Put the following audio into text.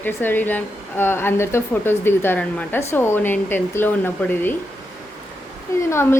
Sir ఇలా అందరితో photos దిగుతారనమాట. So నేను 10thలో ఉన్నప్పుడు ఇది నార్మల్.